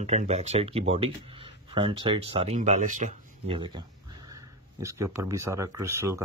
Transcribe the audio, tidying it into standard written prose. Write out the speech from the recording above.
And back side की body, front side सारी embellished है। ये देखें, इसके ऊपर भी सारा क्रिस्टल का।